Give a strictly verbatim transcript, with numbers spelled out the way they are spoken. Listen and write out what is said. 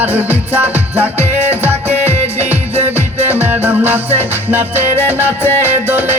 বিছা, ঝাঁকে ঝাঁকে ডিজে বিটে ম্যাডাম নাচে, নাচে রে নাচে দোলে।